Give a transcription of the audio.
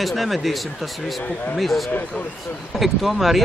Mēs nemedīsim, tas viss pupu mizas kaut kādas. Vajag tomēr.